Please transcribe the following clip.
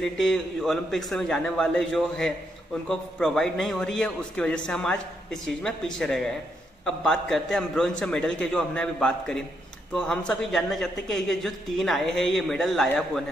Olympics में जाने वाले जो है उनको प्रोवाइड नहीं हो रही है, उसकी वजह से हम आज इस चीज़ में पीछे रह गए हैं। अब बात करते हैं हम ब्रॉन्ज मेडल के जो हमने अभी बात करी, तो हम सब ये जानना चाहते हैं कि ये जो तीन आए हैं ये मेडल लाया कौन है।